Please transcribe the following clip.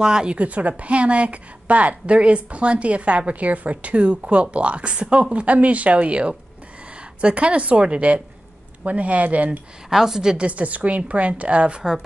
Lot, you could sort of panic, but there is plenty of fabric here for two quilt blocks. So let me show you. So I kind of sorted it, went ahead and I also did just a screen print of her.